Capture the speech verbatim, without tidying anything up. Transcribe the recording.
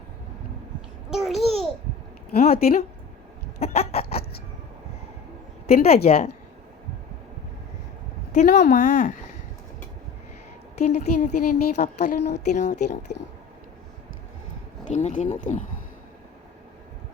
ఆ, తిను తిను రాజా, తినుమమ్మా, తిను తిను తిను, నీ పప్పలు నువ్వు తిను తిను తిను తిను తిను తిను.